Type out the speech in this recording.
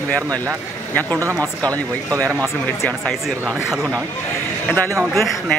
വേറൊന്നുമല്ല, ഞാൻ കൊണ്ടുവന്ന മാസ്ക് കളഞ്ഞു പോയി. ഇപ്പോൾ വേറെ മാസ്ക് മേടിച്ചാണ്, സൈസ് ചെറുതാണ്, അതുകൊണ്ടാണ്. എന്തായാലും നമുക്ക് നേരെ.